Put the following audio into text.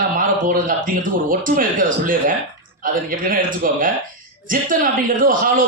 மாற போகிறது அப்படிங்கிறதுக்கு ஒரு ஒற்றுமை இருக்குது, அதை சொல்லிடுறேன். அதை நீங்கள் எப்படின்னா எடுத்துக்கோங்க. ஜித்தன் அப்படிங்கிறது ஒரு ஹாலோ.